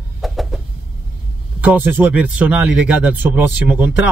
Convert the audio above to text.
Cose sue personali legate al suo prossimo contratto.